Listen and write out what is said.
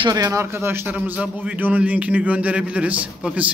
Arayan arkadaşlarımıza bu videonun linkini gönderebiliriz. Bakın.